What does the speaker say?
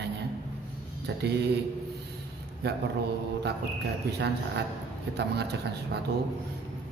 Jadi nggak perlu takut kehabisan saat kita mengerjakan sesuatu.